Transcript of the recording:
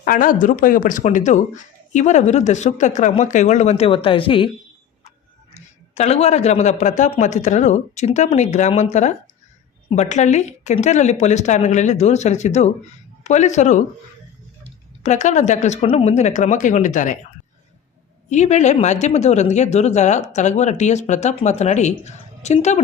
ಹಣ ದುರುಪಯೋಗಪಡಿಸಿಕೊಂಡಿದ್ದು, ಇವರ ವಿರುದ್ಧ ಸೂಕ್ತ ಕ್ರಮ ಕೈಗೊಳ್ಳುವಂತೆ ಒತ್ತಾಯಿಸಿ ತಳಗವಾರ ಗ್ರಾಮದ ಪ್ರತಾಪ್ ಮತ್ತಿತರರು ಚಿಂತಾಮಣಿ ಗ್ರಾಮಾಂತರ, ಬಟ್ಲಹಳ್ಳಿ, ಕೆಂಚನಹಳ್ಳಿ ಪೊಲೀಸ್ ಠಾಣೆಗಳಲ್ಲಿ ದೂರು ಸಲ್ಲಿಸಿದ್ದು, ಪೊಲೀಸರು ಪ್ರಕರಣ ದಾಖಲಿಸಿಕೊಂಡು ಮುಂದಿನ ಕ್ರಮ ಕೈಗೊಂಡಿದ್ದಾರೆ. ಈ ವೇಳೆ ಮಾಧ್ಯಮದವರೊಂದಿಗೆ ದೂರುದಾರ ತಳಗವಾರ TS Pratap ಮಾತನಾಡಿ, ಚಿಂತಾಮಣಿ.